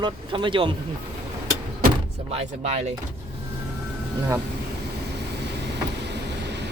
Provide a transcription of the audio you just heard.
รถท่านผู้ชม สบายสบายเลย นะครับ